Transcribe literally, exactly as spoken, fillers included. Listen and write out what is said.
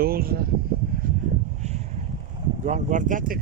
Guardate.